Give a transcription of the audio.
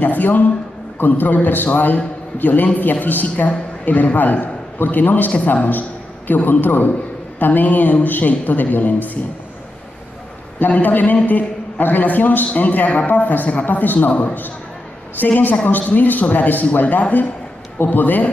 Intimidación, control persoal, violencia física e verbal, porque non esquezamos que o control tamén é un xeito de violencia. Lamentablemente, as relacións entre as rapazas e rapaces novos séguense a construír sobre a desigualdade, o poder.